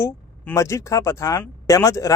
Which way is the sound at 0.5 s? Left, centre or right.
Left.